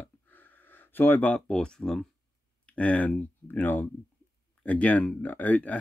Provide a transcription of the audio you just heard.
So I bought both of them. And, you know, again, I